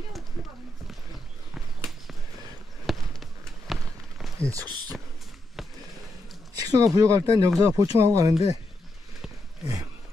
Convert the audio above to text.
예, 식수가 부족할 땐 여기서 보충하고 가는데, 예.